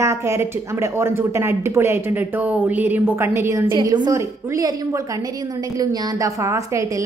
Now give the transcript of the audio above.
ആ ക്യാരറ്റ് നമ്മുടെ ഓറഞ്ച് കുട്ടൻ അടിപൊളിയായിട്ടുണ്ട് കേട്ടോ. ഉള്ളി അരിയുമ്പോൾ കണ്ണെരിയുന്നുണ്ടെങ്കിലും, സോറി, ഉള്ളി അരിയുമ്പോൾ കണ്ണെരിയുന്നുണ്ടെങ്കിലും ഞാൻ ദാ ഫാസ്റ്റായിട്ട്.